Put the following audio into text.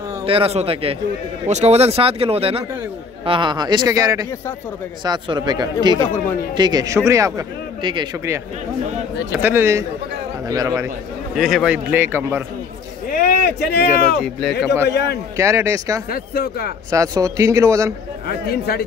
1300 तक है। उसका वजन 7 किलो होता है ना? हाँ। इसका क्या रेट है? ये 700 रुपये का। 700 रुपये का। ठीक है, ठीक है, शुक्रिया आपका। ठीक है, शुक्रिया। मेहरबानी। ये है भाई ब्लैक अंबर। चलो जी, ब्लैक अंबर। क्या रेट है इसका? 700 का। 700, 3 किलो वजन। हाँ, 3 साढ़े।